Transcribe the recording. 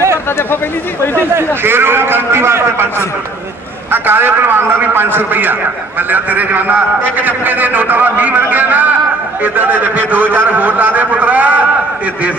جپھا پہلی جی۔ شیرو کنتی واسطے 500 آ، کالے پہلوان دا وی 500 روپیہ۔ بلیا تیرے جواناں، اک جپھے دے نوٹاں دا مینہ ور گیا نا۔ ایداں دے جپھے 2000 ہور لا دے پترا تے۔